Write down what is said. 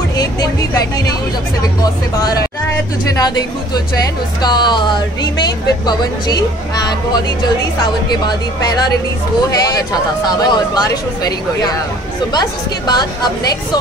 एक दिन भी बैठी नहीं हूँ जब से बिग बॉस से बाहर आया है। तुझे ना देखूँ तो चैन, उसका remake with Pawan ji, and बहुत ही जल्दी सावन के बाद ही पहला रिलीज वो है। बहुत अच्छा था सावन, बारिश was very good. सो बस उसके बाद अब नेक्स्ट।